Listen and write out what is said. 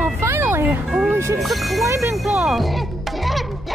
Finally! Holy shit, it's a climbing ball!